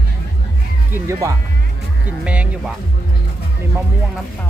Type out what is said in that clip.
กินอยู่บ่ กินแมงอยู่บ่ มีมะม่วงน้ำเปล่า